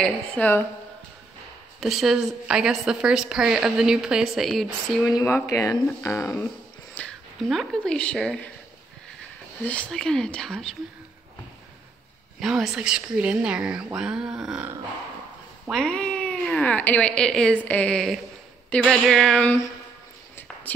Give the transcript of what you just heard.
So this is, I guess, the first part of the new place that you'd see when you walk in. I'm not really sure. Is this like an attachment? No, it's like screwed in there. Wow. Wow. Anyway, it is a 3-bedroom, 2